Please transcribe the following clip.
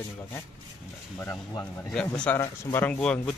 Ini Bang ya. Enggak sembarang buang, Bang. Enggak besar sembarang buang.